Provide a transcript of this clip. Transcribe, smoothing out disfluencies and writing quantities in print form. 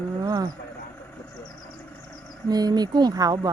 อ ไปร้านก็เกือบ มีกุ้งเผาบ่